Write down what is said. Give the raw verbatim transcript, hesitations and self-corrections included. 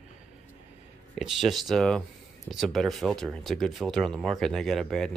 It's just, uh, it's a better filter. It's a good filter on the market, and they got a bad